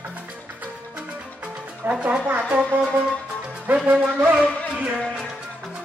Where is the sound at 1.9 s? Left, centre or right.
Right.